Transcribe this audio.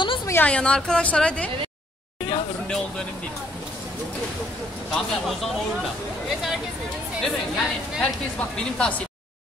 Mu yan yana arkadaşlar, hadi. Ya ürün ne olduğu önemli değil. Tamam yani o zaman o ürün al. Değil mi? Yani herkes bak benim tavsiyem.